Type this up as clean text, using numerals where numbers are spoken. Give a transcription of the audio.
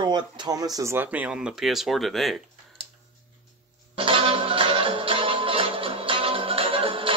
What Thomas has left me on the PS4 today.